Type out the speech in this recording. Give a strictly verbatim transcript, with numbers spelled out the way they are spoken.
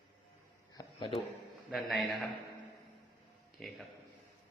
ครับมาดูด้านในนะครับ โอเคครับ